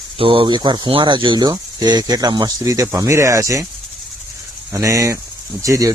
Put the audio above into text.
તો એકવાર ફુવારા જોઈ લો કે કેટલા મસ્ત રીતે ભમી રહ્યા છે. અને જે.